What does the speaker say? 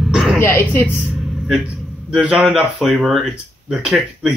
Yeah, it's There's not enough flavor. It's the kick. The